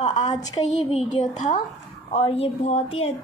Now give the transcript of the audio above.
आज का ये वीडियो था और ये बहुत ही।